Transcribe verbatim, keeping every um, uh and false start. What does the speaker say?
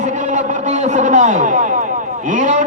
సెకండ్లలో పూర్తి చేసుకున్నాయి. ఈ రౌండ్.